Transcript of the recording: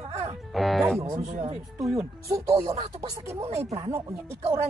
Dayon. Tuyon. Suntuyon na to basta kay mo na plano. Unya ikaw ra.